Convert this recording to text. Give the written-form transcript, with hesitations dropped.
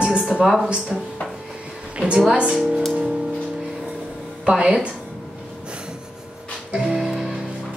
11 августа родилась поэт.